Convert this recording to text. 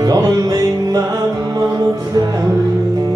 Gonna make my mama proud of me.